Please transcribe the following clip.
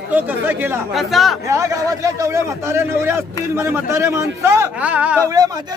तो कसा केला? कसा? या गावातल्या चवळे म्हातारे नवरे असतील, म्हणजे म्हातारे माणसं चवळे म्हातारे.